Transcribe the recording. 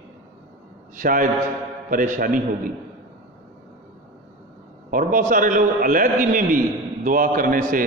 शायद परेशानी होगी और बहुत सारे लोग अलहदगी में भी दुआ करने से।